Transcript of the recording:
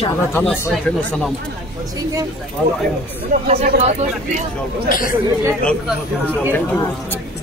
अल्लाह ताला सेहत सलामत। ठीक है। अच्छा, बहुत बहुत शुक्रिया।